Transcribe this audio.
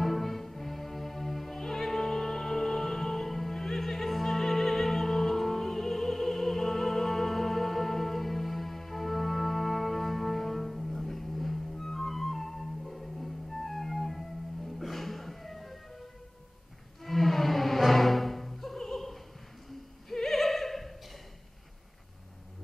(no speech)